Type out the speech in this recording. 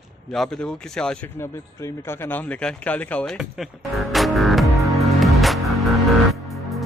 यहाँ पे देखो किसी आशिक ने अपनी प्रेमिका का नाम लिखा है, क्या लिखा हुआ है?